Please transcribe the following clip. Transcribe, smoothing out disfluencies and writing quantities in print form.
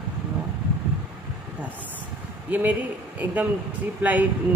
9, 10। ये मेरी एकदम 3 प्लाई।